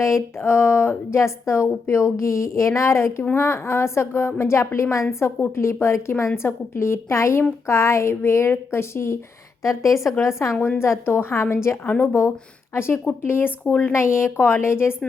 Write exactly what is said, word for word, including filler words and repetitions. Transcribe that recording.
जास्त उपयोगी येणारं किंवा सगळं म्हणजे आपली माणसं कुठली, परकी माणसं कुठली, टाईम काय, वेळ कशी, तर ते सगळं सांगून जातो. हा म्हणजे अनुभव. अशी कुठलीही स्कूल नाही आहे, कॉलेजेस.